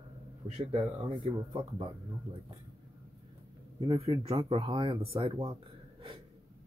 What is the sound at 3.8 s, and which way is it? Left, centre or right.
Speech, right.